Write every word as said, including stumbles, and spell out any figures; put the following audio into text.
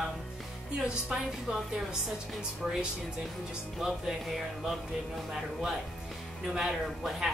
Um, you know, just finding people out there with such inspirations and who just love their hair and loved it no matter what, no matter what happened.